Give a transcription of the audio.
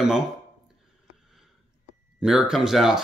Demo. Mirror comes out.